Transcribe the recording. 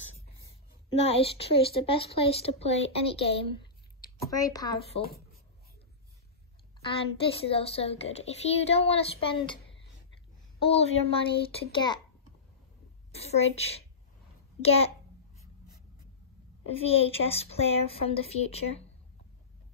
That is true, it's the best place to play any game. Very powerful. And this is also good. If you don't want to spend all of your money to get fridge, get VHS player from the future.